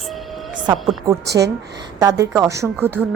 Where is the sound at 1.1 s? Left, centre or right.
Centre.